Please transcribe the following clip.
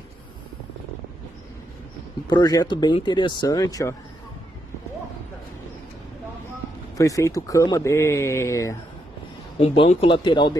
Um projeto bem interessante, ó. Foi feito cama de um banco lateral de